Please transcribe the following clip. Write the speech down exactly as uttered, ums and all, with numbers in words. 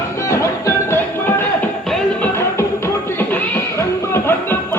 સમજણ નહીં પડે, જેલમાં ખોટી રંગમાં ભંગ.